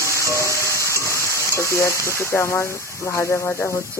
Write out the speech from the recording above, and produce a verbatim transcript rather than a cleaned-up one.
তো পেঁয়াজ কুচিটা আমার ভাজা ভাজা হচ্ছে।